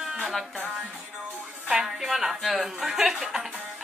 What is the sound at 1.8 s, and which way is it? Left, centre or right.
Speech, centre.